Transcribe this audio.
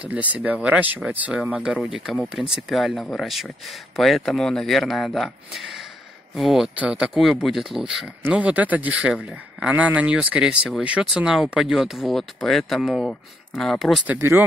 Для себя выращивает в своем огороде, кому принципиально выращивать. Поэтому, наверное, да. Вот, такую будет лучше. Ну, вот это дешевле. Она на нее, скорее всего, еще цена упадет. Вот, поэтому просто берем.